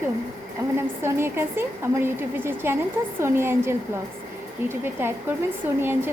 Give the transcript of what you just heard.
আমার নাম সোনিয়া কাজী। আমার ইউটিউবে যে চ্যানেলটা সোনিয়া অ্যাঞ্জেল ব্লগস, ইউটিউবে টাইপ করবেন সোনিয়া অ্যাঞ্জেল।